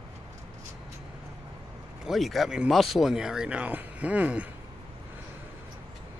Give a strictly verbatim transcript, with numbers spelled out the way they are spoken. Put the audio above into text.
Oh, you got me muscling you right now. Hmm.